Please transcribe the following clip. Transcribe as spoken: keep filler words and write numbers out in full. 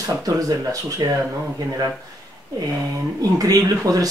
Factores de la sociedad, ¿no? En general. Eh, increíble poder.